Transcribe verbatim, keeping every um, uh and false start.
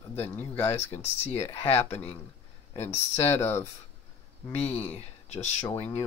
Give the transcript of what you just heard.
Then you guys can see it happening instead of me just showing you.